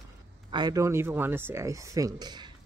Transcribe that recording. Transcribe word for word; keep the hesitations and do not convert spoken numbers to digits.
I don't even want to say I think.